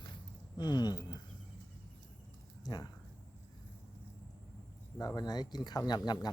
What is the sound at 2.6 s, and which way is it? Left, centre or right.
Speech, left.